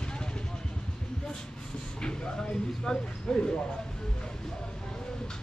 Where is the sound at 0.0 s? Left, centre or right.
Left.